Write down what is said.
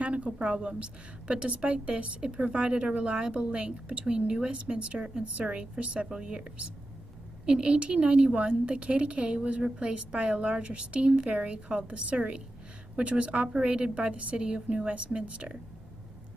Mechanical problems, but despite this, it provided a reliable link between New Westminster and Surrey for several years. In 1891, the K2K was replaced by a larger steam ferry called the Surrey, which was operated by the City of New Westminster.